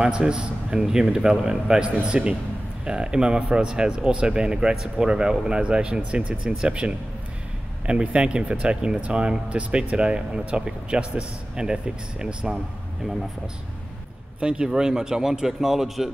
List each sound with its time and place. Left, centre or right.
0.0 s speech: right
14.4 s a man's voice: right; by 16.1 s centre